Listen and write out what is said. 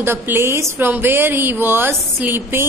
The place from where he was sleeping.